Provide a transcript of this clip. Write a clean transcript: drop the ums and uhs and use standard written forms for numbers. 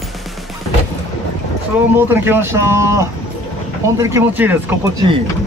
スワンボートに来ました。本当に気持ちいいです。心地いい。